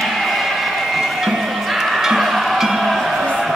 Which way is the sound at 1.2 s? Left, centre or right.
Centre.